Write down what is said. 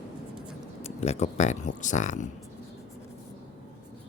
แล้วก็ 863